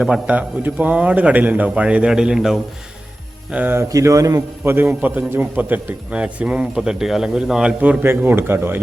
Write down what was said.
പട്ട ഒരുപാട് കടയിലുണ്ടാവും, പഴയത് കടയിലുണ്ടാവും. കിലോന് 30, 35, 38, മാക്സിമം 38, അല്ലെങ്കിൽ ഒരു 40 റുപ്യൊക്കെ കൊടുക്കാം കേട്ടോ.